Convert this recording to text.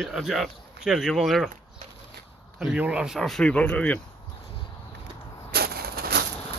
She had to give on there. Had to give I rebuilt it again.